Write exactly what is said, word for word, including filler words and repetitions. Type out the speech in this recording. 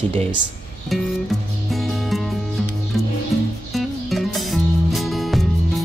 Days.